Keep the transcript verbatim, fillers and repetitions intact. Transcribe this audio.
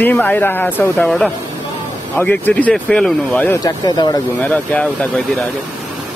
Tim आइरहेको छ उताबाट। अघि एकचोटि चाहिँ फेल हुनुभयो, च्याक्कै यताबाट घुमेर क्या उता गइदिइरहेको।